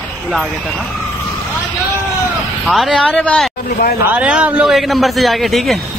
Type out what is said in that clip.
आगे तक। आ रहे भाई, आ रहे हैं हम लोग एक नंबर से जाके, ठीक है।